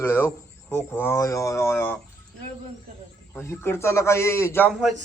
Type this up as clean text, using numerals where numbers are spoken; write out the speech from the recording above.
हो हो हो, या, या, या. नळ बंद करा. इकडचा काय जाम व्हायचं.